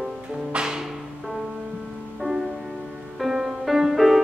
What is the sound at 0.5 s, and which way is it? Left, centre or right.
Music, centre.